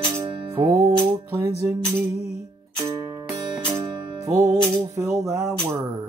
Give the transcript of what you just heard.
For cleansing me, fulfill thy word.